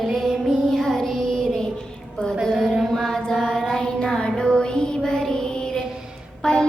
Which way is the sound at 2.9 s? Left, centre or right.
Centre.